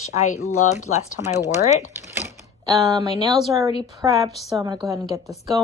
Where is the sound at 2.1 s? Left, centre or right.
Centre.